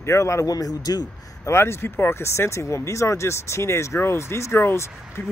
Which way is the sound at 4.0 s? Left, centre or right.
Left.